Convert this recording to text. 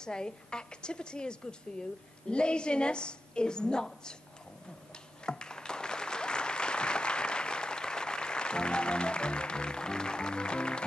Say, activity is good for you, laziness is not.